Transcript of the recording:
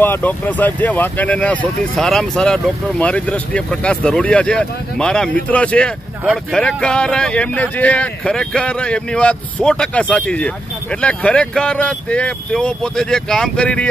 આ ડોક્ટર સાહેબ છે વાંકાનેરના સૌથી સારામાં સારા ડોક્ટર મારી દ્રષ્ટિએ પ્રકાશ ધરોડિયા છે, મારા મિત્ર છે. પણ ખરેખર એમને જે ખરેખર એમની વાત 100% સાચી છે. એટલે ખરેખર તેઓ પોતે જે કામ કરી રહ્યા.